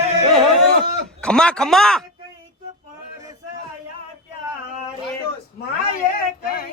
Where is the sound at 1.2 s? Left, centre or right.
Centre.